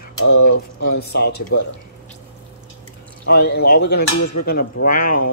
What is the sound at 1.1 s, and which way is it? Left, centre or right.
Speech, left.